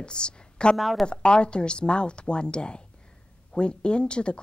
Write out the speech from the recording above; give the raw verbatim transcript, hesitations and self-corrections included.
Come out of Arthur's mouth one day, when into the